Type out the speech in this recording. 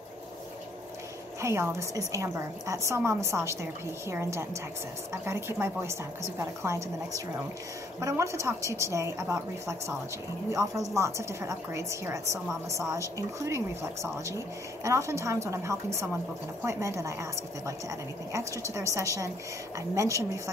Hey y'all, this is Amber at Soma Massage Therapy here in Denton, Texas. I've got to keep my voice down because we've got a client in the next room. But I wanted to talk to you today about reflexology. We offer lots of different upgrades here at Soma Massage, including reflexology. And oftentimes when I'm helping someone book an appointment and I ask if they'd like to add anything extra to their session, I mention reflexology.